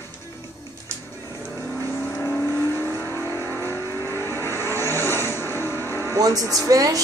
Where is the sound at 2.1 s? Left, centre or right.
Left.